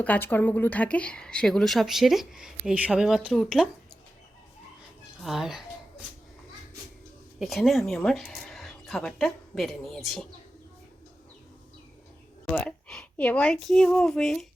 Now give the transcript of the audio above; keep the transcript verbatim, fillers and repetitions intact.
কাজকর্মগুলো থাকে সেগুলো সব সেরে এই সবেমাত্র উঠলাম। আর এখানে আমি আমার খাবারটা বেড়ে নিয়েছি। এবার এবার কি হবে?